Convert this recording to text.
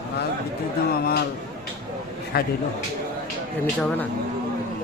আর বিক্রির দাম আমার 60 হইল। এর নিচে হবে না?